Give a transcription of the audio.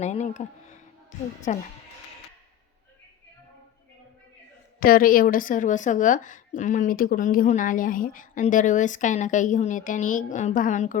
नाही, नाही का. तर चला, तर एवढं सर्व सगळं मम्मी तिकडून घेऊन आले आहे आणि दरवेळेस काही ना काही घेऊन येते आणि भावांकडून.